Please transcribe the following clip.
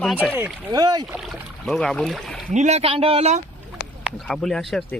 तुमचं आहे? भाऊ गाबोले. नीला कांडावाला. गाबोले असे असते.